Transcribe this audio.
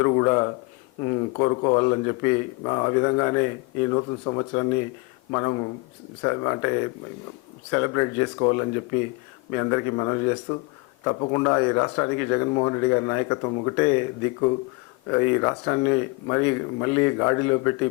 కూడా కోరుకోవాలని చెప్పి ఆ విధంగానే ఈ నూతన సంవత్సరాన్ని మనం అంటే సెలబ్రేట్ చేసుకోవాలని చెప్పి మీ అందరికీ మనవి చేస్తూ, తప్పకుండా ఈ రాష్ట్రానికి జగన్మోహన్ రెడ్డి గారి నాయకత్వం ఒకటే దిక్కు. ఈ రాష్ట్రాన్ని మళ్ళీ గాడిలో పెట్టి.